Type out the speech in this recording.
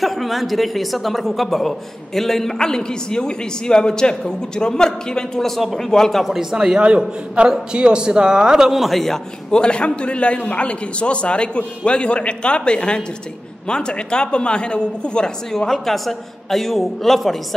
Ka xumaan jiray xiisadda markuu ka baxo, ilayn macallinkiisi iyo wixiisiibaaba jeebka ugu jiro, markiiba intuu la soo baxun buu halkaa fadhiisanayaayo kiioo sidaada un haya oo alxamdulilah inuu macallinkii soo saaray. Waagii hore ciqaab bay ahaan jirtay, maanta ciqaabba ma ahayna, wuubu ku faraxsan yahay oo halkaas ayuu la fadhiisan.